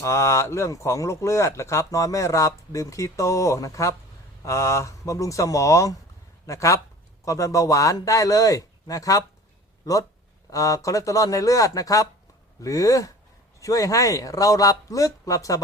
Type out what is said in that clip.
เรื่องของโรคเลือดนะครับ นอนไม่หลับดื่มคีโตนะครับ บำรุงสมอง นะครับ ความดันเบาหวานได้เลยนะครับ ลด คอเลสเตอรอลในเลือดนะครับ หรือ ช่วยให้เราหลับลึกหลับสบาย